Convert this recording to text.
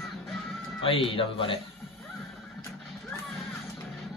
はい、ダブバレ。